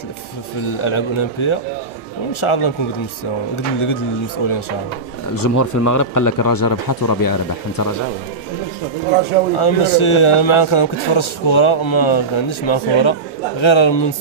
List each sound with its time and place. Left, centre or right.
0.7 s a man's voice: left
5.3 s speech: left
9.6 s a man's voice: left